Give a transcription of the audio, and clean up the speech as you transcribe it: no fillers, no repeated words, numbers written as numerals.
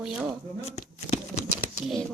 그러면.